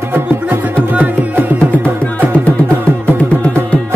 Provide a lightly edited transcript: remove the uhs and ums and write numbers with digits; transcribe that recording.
مخلص دعائی۔